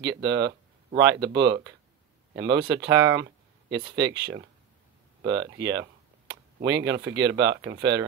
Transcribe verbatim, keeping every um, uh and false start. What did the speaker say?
Get to write the book. And most of the time, it's fiction. But yeah, we ain't gonna forget about Confederate.